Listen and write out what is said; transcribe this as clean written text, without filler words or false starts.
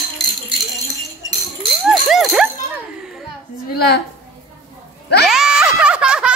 Bismillah.